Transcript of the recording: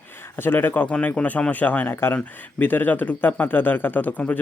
আসলে এটা কখনোই কোনো সমস্যা হয় না, কারণ ভিতরে যতটুকু তাপমাত্রা দরকার ততক্ষণ পর্যন্ত।